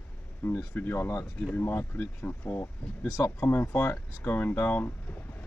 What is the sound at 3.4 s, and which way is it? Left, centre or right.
Speech, left.